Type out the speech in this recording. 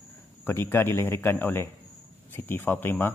Ketika dilahirkan oleh Siti Fatimah.